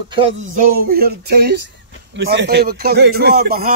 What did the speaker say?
Cousin Zoe over here to taste. My favorite cousin Troy behind.